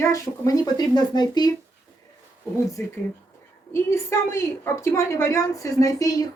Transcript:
Мені потрібно знайти гудзики. І самий оптимальний варіант — це знайти їх.